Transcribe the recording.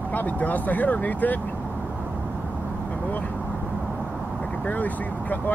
Probably dust. I hit underneath it. I can barely see the cut. Oh,